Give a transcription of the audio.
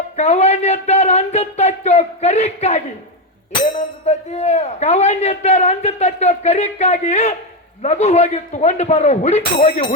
ಕವನೆದ್ದರ ಅಂಜತ್ತೋ ಕರಿಕ್ಕಾಗಿ. ಏನ್ ಅನ್ಸ್ತೈತಿ? ಕವನೆದ್ದರ ಅಂಜತ್ತೋ ಕರಿಕ್ಕಾಗಿ, ಲಘು ಹೋಗಿ ತಗೊಂಡು ಬರೋ ಹುಡುಕಿ ಹೋಗಿ.